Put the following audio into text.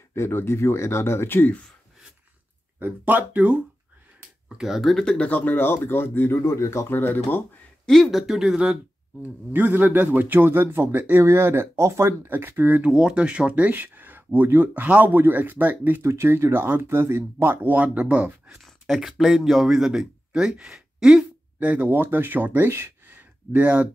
That will give you another achieve. And part 2, okay, I'm going to take the calculator out because they don't know the calculator anymore. If the two New Zealanders were chosen from the area that often experience water shortage, how would you expect this to change to the answers in part 1 above? Explain your reasoning. Okay, if there is a water shortage, there are